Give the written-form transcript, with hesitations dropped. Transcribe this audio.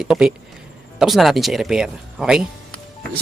Tupi. Tapos na natin siya i-repair. Okay?